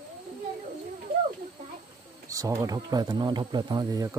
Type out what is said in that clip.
Xov kom dhau plaws tom no, dhau plaws tom no ces yog koj.